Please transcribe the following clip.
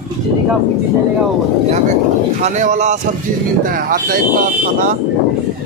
पीछे दिखाओ, पीछे चलेगा वो। यहाँ पे खाने वाला सब चीज़ मिलता है, हर टाइप का खाना।